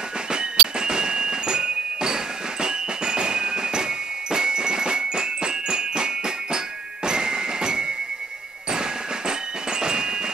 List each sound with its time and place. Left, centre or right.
0.3 s music: right
7.1 s a sound: right
9.7 s music: right